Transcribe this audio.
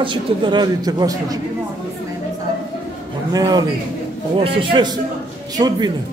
Ćete da radite, gospođo? Pa ne, ali ovo su sve sudbine.